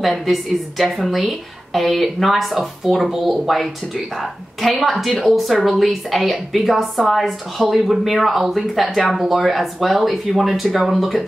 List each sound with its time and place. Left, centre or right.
0.0 s a woman's voice: centre